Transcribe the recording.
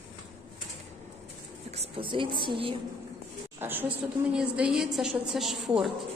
Експозиції. А щось тут мені здається, що це ж форт.